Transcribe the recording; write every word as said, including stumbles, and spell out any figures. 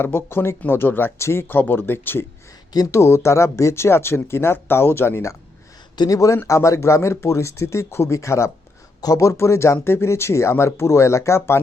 সার্বক্ষণিক নজর রাখছি, খবর দেখছি, কিন্তু তারা বেঁচে আছেন কিনা তাও জানি না। তিনি বলেন, আমার গ্রামের পরিস্থিতি খুবই খারাপ। খবর পড়ে জানতে পেরেছি আমার পুরো এলাকা পানি।